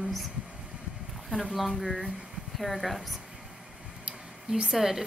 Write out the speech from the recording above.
Kind of longer paragraphs. You said,